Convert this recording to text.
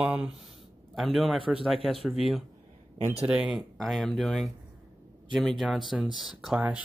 I'm doing my first diecast review, and today I am doing Jimmie Johnson's Clash.